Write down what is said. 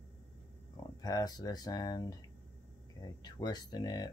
Going past this end, okay, twisting it.